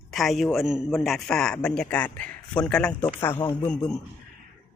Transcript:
ถ่ายอยู่บนดาดฟ้าบรรยากาศฝนกำลังตกฟ้าฮ้องบึ้มบึ้ม